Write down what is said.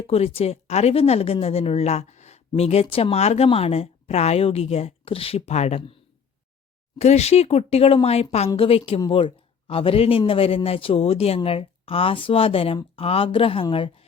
കുറിച്ച് അറിവ് നൽകുന്നതിനുള്ള മികച്ച മാർഗമാണ് പ്രായോഗിക കൃഷിപ്പാഠം. കൃഷി കുട്ടികളുമായി പങ്കുവയ്ക്കുമ്പോൾ അവരിൽ നിന്ന് വരുന്ന ചോദ്യങ്ങൾ, ആസ്വാദനം, ആഗ്രഹങ്ങൾ.